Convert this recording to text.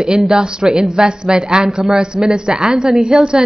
Industry, Investment and Commerce Minister Anthony Hylton